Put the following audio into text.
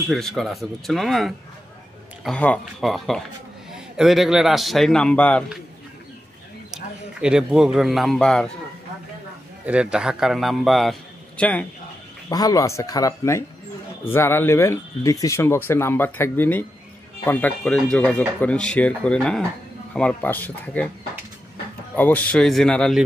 Fresh করা আছে, বুঝছেন মামা? হ হ হ। এটা গুলো রাজশাহীর নাম্বার, এটা বগুড়ার নাম্বার, এটা ঢাকার নাম্বার। হ্যাঁ, ভালো আছে, খারাপ নাই। যারা নেবেন ডিসক্রিপশন বক্সে নাম্বার থাকবে নি, কন্ট্যাক্ট করেন, যোগাযোগ করেন, শেয়ার করেন, হ্যাঁ আমার পাশে থাকে অবশ্যই। যেনারা।